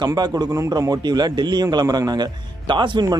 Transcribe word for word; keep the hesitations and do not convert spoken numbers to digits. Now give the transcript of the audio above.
Comeback கொடுக்கணுன்ற மோட்டிவ்ல டெல்லியும் கிளம்புறாங்க. Toss win.